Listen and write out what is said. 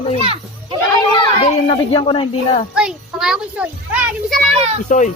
Na yun. Hindi, yung nabigyan ko na, hindi na. Oy, pangalan ko Isoy. Isa lang. Isoy.